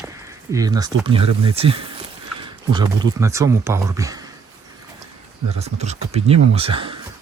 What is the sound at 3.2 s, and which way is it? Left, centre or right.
Speech, centre.